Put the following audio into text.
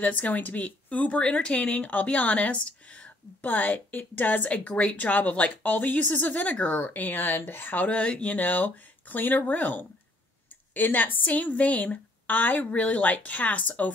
That's going to be uber entertaining, I'll be honest, but it does a great job of like all the uses of vinegar and how to, you know, clean a room. In that same vein, I really like Cass over.